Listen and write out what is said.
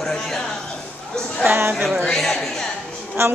Fabulous. I'm